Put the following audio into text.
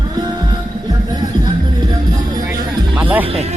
มาเลย